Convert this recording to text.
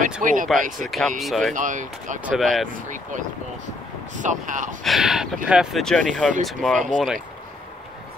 To walk back to the campsite to then 3 points more somehow prepare for the journey home tomorrow morning.